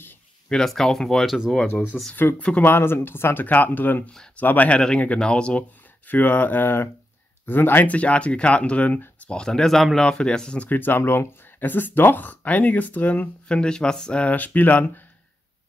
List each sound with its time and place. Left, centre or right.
0.5 s speech: centre
1.9 s speech: left
2.6 s speech: left
4.7 s speech: centre
9.3 s speech: centre
10.7 s speech: left
13.5 s speech: centre
14.2 s speech: left